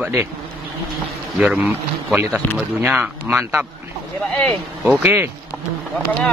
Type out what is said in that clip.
Pak De. Biar kualitas madunya mantap. Oke, Pak. Oke.